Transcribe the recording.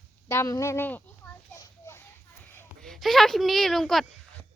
ดำแน่ๆ ถ้าชอบคลิปนี้อย่าลืมกด